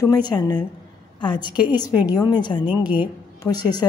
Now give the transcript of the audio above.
To my channel. आज के इस वीडियो में जानेंगे प्रोसेसर।